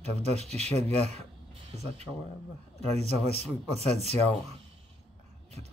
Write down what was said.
Pewności siebie. Zacząłem realizować swój potencjał.